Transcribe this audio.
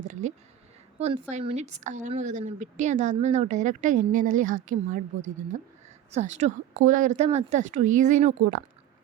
ಇದರಲ್ಲಿ. ಒಂದು 5 ಮಿನಿಟ್ಸ್ ಆರಾಮಾಗಿ ಅದನ್ನು ಬಿಟ್ಟು, ಅದಾದಮೇಲೆ ನಾವು ಡೈರೆಕ್ಟಾಗಿ ಎಣ್ಣೆಯಲ್ಲಿ ಹಾಕಿ ಮಾಡ್ಬೋದು ಇದನ್ನು. ಸೊ ಅಷ್ಟು ಕೂಲಾಗಿರುತ್ತೆ ಮತ್ತು ಅಷ್ಟು ಈಸಿನೂ ಕೂಡ.